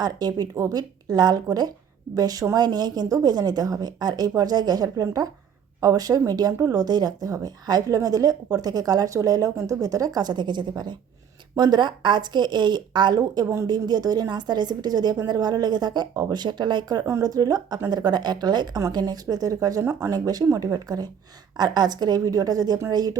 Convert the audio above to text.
আর এপিট ওপিট লাল করে বেশ সময় নিয়ে কিন্তু ভেজে নিতে হবে। আর এই পর্যায়ে গ্যাসের ফ্লেমটা অবশ্যই মিডিয়াম টু লোতেই রাখতে হবে। হাই ফ্লেমে দিলে উপর থেকে কালার চলে এলেও কিন্তু ভেতরে কাঁচা থেকে যেতে পারে। বন্ধুরা, আজকে এই আলু এবং ডিম দিয়ে তৈরি নাস্তা রেসিপিটি যদি আপনাদের ভালো লেগে থাকে অবশ্যই একটা লাইক করার অনুরোধ রইল। আপনাদের করা একটা লাইক আমাকে নেক্সট ভিডিও তৈরি করার জন্য অনেক বেশি মোটিভেট করে। আর আজকের এই ভিডিওটা যদি আপনারা ইউটিউব